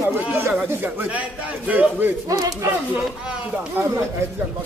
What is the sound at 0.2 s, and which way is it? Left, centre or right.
Speech, right.